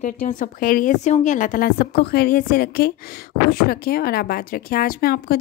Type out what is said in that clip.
करती हूँ सब खैरियत से होंगे। अल्लाह ताला सबको खैरियत से रखे, खुश रखे और आबाद रखे। आज मैं आपको